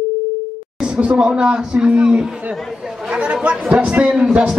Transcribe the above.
Gusto mauna si Justin. Justin.